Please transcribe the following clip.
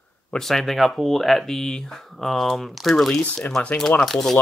Which same thing I pulled at the pre-release in my single one. I pulled a